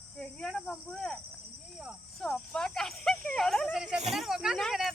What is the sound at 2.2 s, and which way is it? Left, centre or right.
Speech, centre.